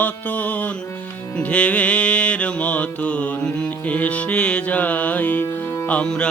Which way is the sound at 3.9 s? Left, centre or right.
Centre.